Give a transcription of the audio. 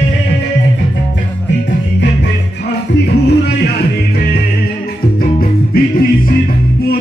BTC।